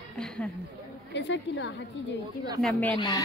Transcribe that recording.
さっきのは81番。 Na mena.